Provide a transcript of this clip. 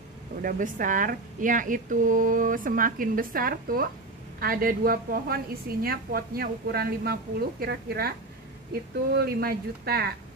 Udah besar. Yang itu semakin besar tuh, ada dua pohon isinya, potnya ukuran 50 kira-kira, itu 5 juta.